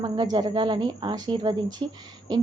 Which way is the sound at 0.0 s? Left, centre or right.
Centre.